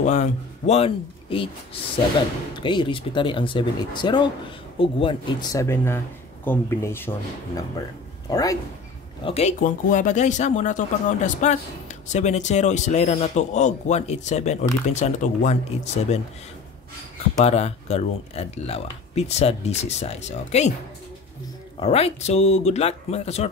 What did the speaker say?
Ang 187. Okay, respetari ang 780 ug 187 na combination number. Alright. Okay, kuwang-kuha ba guys ha? Muna to pang on the spot. 780 islayra na to og 187 or depensa na to 187 para karong adlaw. Pizza DC size. Okay. Alright, so good luck mga kaswerte.